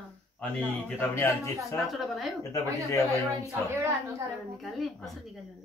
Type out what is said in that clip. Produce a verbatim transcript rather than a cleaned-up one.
अनि त्यता पनि आलु चिप्स छ, यतापट्टि चाहिँ अब यो छ। निकाल्ने कसरी निकाल्ने?